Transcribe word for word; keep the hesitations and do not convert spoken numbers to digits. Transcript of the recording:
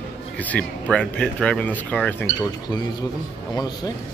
You can see Brad Pitt driving this car. I think George Clooney's with him, I want to say.